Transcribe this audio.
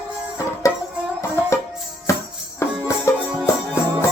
(no speech)